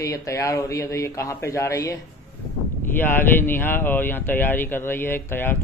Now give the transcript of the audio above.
ये तैयार हो रही है, तो ये कहाँ पे जा रही है? ये आ गई नेहा और यहाँ तैयारी कर रही है। तैयार।